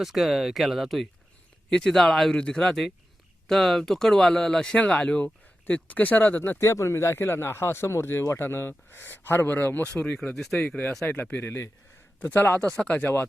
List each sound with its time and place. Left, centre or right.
0.0 s speech: centre
1.7 s speech: centre; by 6.6 s left
6.6 s speech: left
9.9 s speech: left
10.3 s speech: centre
10.6 s speech: left
11.0 s speech: left
11.4 s speech: left
12.5 s speech: left
13.0 s speech: left